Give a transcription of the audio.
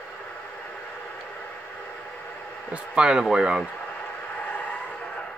Let's find another way around.